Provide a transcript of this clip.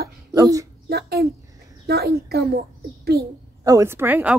Not in summer, spring. Oh, in spring?